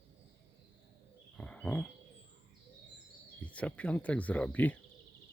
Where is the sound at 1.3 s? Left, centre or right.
Centre.